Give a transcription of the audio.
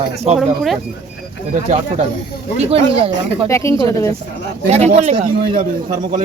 বহরমপুরে। এটা হচ্ছে 800 টাকা। কি করে নিয়ে যাবে? প্যাকিং করে দেবে। প্যাকিং করলে হয়ে যাবে থার্মোকলের।